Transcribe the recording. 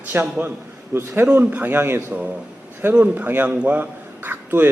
같이 한번 요 새로운 방향에서 새로운 방향과 각도에.